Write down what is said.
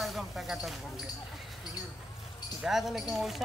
एकदम टकाटक बढ़िया। जाए तो, लेकिन वैसा।